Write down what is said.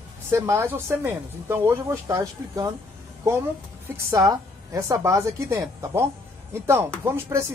Ser mais ou ser menos. Então hoje eu vou estar explicando como fixar essa base aqui dentro, tá bom? Então, vamos precisar.